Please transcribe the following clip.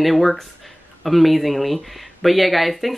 It works amazingly. But yeah, guys, thanks.